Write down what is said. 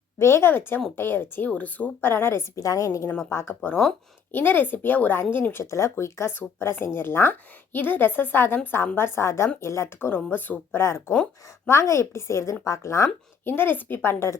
வேக வச்ச முட்டையை வச்சு ஒரு சூப்பரான ரெசிபி தாங்க இன்றைக்கி நம்ம பார்க்க போகிறோம். இந்த ரெசிபியை ஒரு 5 நிமிஷத்தில் குயிக்காக சூப்பராக செஞ்சிடலாம். இது ரச சாதம், சாம்பார் சாதம் எல்லாத்துக்கும் ரொம்ப சூப்பராக இருக்கும். வாங்க எப்படி செய்கிறதுன்னு பார்க்கலாம். இந்த ரெசிபி பண்ணுறதுக்கு